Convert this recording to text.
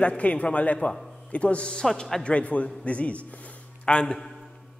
That came from a leper. It was such a dreadful disease. And